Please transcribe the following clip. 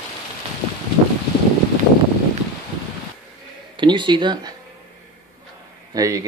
Can you see that? There you